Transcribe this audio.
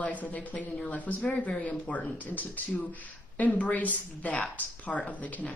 Life or they played in your life was very, very important, and to embrace that part of the connection.